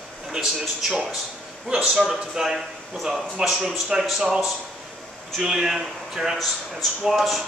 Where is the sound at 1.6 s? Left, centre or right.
Right.